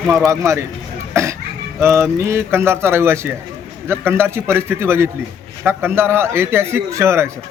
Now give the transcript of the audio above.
कुमार वाघमारे. मी कंधारचा रहिवासी आहे. जर कंधारची परिस्थिती बघितली, हा कंधार हा ऐतिहासिक शहर आहे सर.